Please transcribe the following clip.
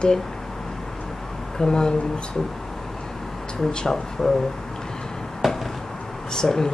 Did come on YouTube to reach out for certain.